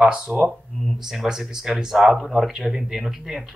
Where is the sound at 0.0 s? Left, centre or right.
Centre.